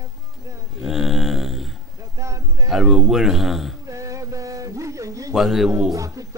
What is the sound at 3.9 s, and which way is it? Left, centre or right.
Music, right.